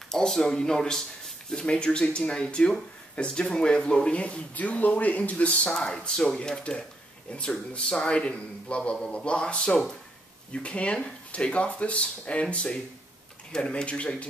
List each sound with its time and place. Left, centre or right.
0.1 s speech: centre; by 5.7 s left
5.7 s speech: centre